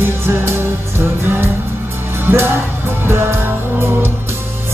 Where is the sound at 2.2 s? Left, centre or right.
Right.